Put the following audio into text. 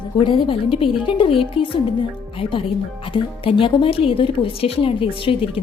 കൂടാതെ വല്ലന്റെ പേരിൽ 2 rape case ഉണ്ടെന്ന് അയാൾ പറയുന്നു. അത് കന്യാകുമാരിയിലെ ഏതോ ഒരു പോലീസ് സ്റ്റേഷനിലാണ് രജിസ്റ്റർ ചെയ്തിരിക്കുന്നത്.